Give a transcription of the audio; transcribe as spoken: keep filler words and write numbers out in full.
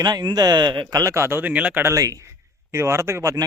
ஏன்னா இந்த கடலக்காய், அதாவது நிலக்கடலை, இது வரத்துக்கு பார்த்தீங்கன்னா.